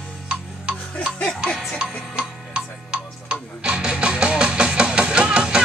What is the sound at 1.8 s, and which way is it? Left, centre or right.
Music, right.